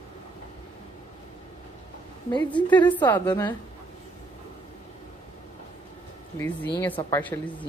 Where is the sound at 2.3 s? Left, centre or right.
Centre.